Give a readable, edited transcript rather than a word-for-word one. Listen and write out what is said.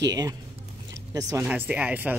Here, this one has the Eiffel